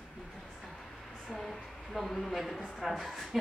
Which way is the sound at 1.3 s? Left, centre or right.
Centre.